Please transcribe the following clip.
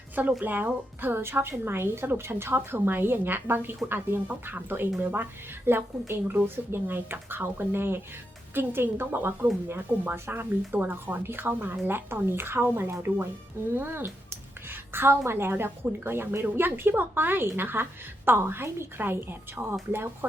สรุปแล้วเธอชอบฉันไหม สรุปฉันชอบเธอไหมอย่างเงี้ย บางทีคุณอาจจะยังต้องถามตัวเองเลยว่า แล้วคุณเองรู้สึกยังไงกับเขากันแน่ จริง ๆ ต้องบอกว่ากลุ่มเนี้ยกลุ่มบอสซ่ามีตัวละครที่เข้ามาและตอนนี้เข้ามาแล้วด้วย เข้ามาแล้วแล้วคุณก็ยังไม่รู้อย่างที่บอกไปนะคะ ต่อให้มีใครแอบชอบแล้วคน